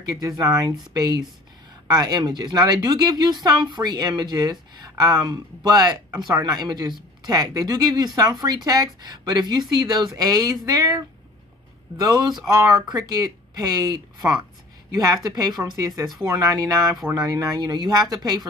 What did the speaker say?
Design Space images. Now they do give you some free images, but I'm sorry, not images, text. They do give you some free text, but if you see those A's there, those are Cricut paid fonts. You have to pay from CSS $4.99, $4.99. You know, you have to pay for